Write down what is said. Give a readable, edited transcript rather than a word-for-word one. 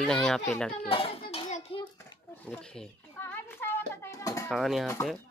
रहे हैं यहाँ पे लड़के। देखिए दुकान यहाँ पे।